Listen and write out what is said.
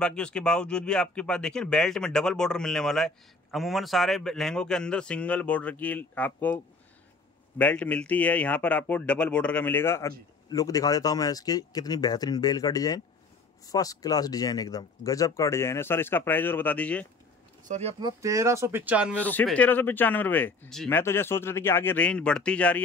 बाकी उसके बावजूद भी आपके पास देखिए बेल्ट में डबल बॉर्डर मिलने वाला है। अमूमन सारे लहंगों के अंदर सिंगल बॉर्डर की आपको बेल्ट मिलती है, यहाँ पर आपको डबल बॉर्डर का मिलेगा। अब लुक दिखा देता हूँ मैं इसकी, कितनी बेहतरीन बेल का design, first class design, एकदम गजब का डिजाइन है। सर इसका प्राइस और बता दीजिए। सर ये अपना 1395 रुपए। सिर्फ 1395 रुपए। जी। मैं तो जैसे सोच रहा था कि आगे रेंज बढ़ती जा रही है।